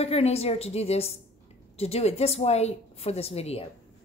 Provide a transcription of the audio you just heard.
Quicker and easier to do it this way for this video.